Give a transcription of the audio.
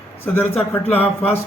सदरचा खटला हा फास्ट.